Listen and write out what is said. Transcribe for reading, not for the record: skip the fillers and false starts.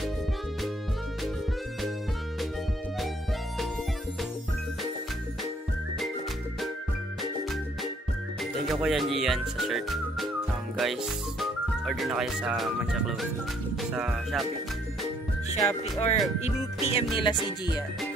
Thank you, Kuya Gian, sa shirt. Guys, order na kayo sa Mancha Clothing sa Shopee. Shopee or PM nila si Gian.